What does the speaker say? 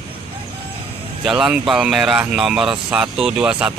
Jalan Palmerah nomor 121.